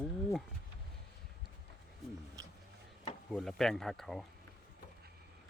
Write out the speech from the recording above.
พูดแล้วแป้งผักเขา